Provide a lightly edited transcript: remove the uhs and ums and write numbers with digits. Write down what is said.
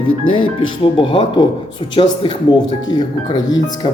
Від неї пішло багато сучасних мов, таких як українська.